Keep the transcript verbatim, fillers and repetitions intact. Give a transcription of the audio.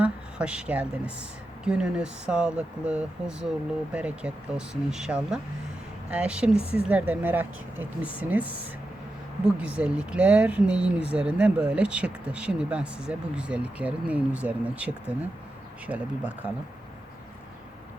Hoş geldiniz. Gününüz sağlıklı, huzurlu, bereketli olsun inşallah. Ee, şimdi sizler de merak etmişsiniz. Bu güzellikler neyin üzerinden böyle çıktı? Şimdi ben size bu güzelliklerin neyin üzerinden çıktığını şöyle bir bakalım.